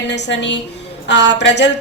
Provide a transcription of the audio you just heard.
అని ప్రజలు.